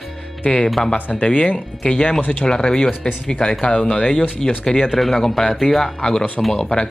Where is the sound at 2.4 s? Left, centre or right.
Left.